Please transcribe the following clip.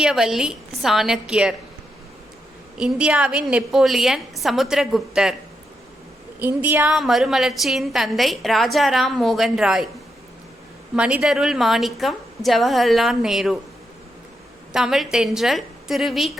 வல்லி சாணக்கியர். இந்தியாவின் Napoleon சமுத்திரகுப்தர். India மறுமலர்ச்சியின் தந்தை ராஜா ராம்மோகன் ராய். மனிதருள் மாணிக்கம் ஜவஹர்லால் நேரு. தமிழ் தென்றல் திரு.வி.